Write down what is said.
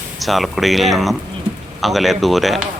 ചാലക്കുടിയിൽ നിന്നും അകലെ ദൂരെ.